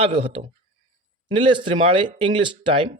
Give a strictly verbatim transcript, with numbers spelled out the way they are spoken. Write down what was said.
આવ્યો હતો. Nilesh ત્રિમાળે, English time.